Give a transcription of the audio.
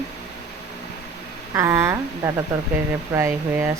Data তরকারিটা প্রায় হয়ে।